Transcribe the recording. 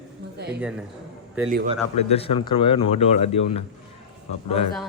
થઈ જાય ને. પહેલી વાર આપણે દર્શન કરવા આવ્યો ને વડવાળા દેવના આપણે.